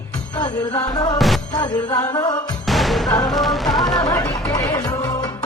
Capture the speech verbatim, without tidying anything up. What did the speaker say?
തകൃതാണോ തകൃതാണോ തകൃതാണോ താളമടിക്കേണോ.